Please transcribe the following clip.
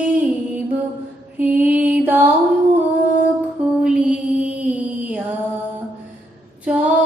দেব হৃদয় খুলিয়া।